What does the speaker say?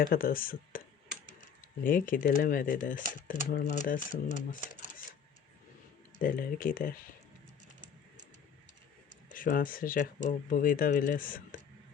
Kadar ısıttı. Niye ki delemedi de ısıttı. Normalde ısınmaması lazım. Deler gider. Şu an sıcak. Bu vida bile ısındı.